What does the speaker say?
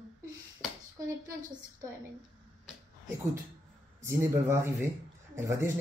Je connais plein de choses sur toi, Amine. Écoute, Zineb, elle va arriver. Elle va déjeuner.